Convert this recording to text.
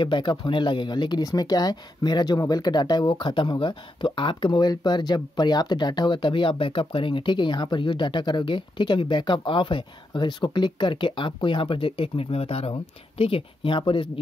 Backup होने लगेगा। लेकिन इसमें क्या है, मेरा जो मोबाइल का डाटा है वो ख़त्म होगा, तो आपके मोबाइल पर जब पर्याप्त डाटा होगा तभी आप बैकअप करेंगे, ठीक है। यहाँ पर यूज डाटा करोगे, ठीक है। अभी बैकअप ऑफ है, अगर इसको क्लिक करके आपको यहाँ पर एक मिनट में बता रहा हूँ, ठीक है। यहाँ पर